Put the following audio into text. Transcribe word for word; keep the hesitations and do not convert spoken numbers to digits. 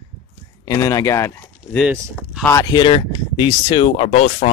And then I got this hot hitter. These two are both from